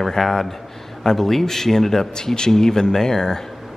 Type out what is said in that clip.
Ever had. I believe she ended up teaching even there.